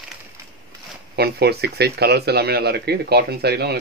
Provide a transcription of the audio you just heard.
1468. Colours எல்லாமே நல்லா இருக்குது. இது காட்டன் சாரீலாம் உங்களுக்கு.